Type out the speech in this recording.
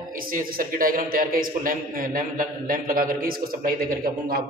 इससे circuit diagram तैयार किया, इसको लैंप लगा करके इसको सप्लाई दे करके अपन।